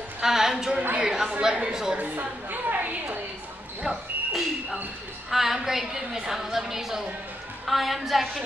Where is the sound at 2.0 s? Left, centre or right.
Right.